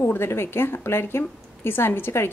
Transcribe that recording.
കൂടുതൽ വെക്കുക. അപ്പോഴായിരിക്കും ഈ സാൻഡ്വിച്ച് കഴിക്കാൻ.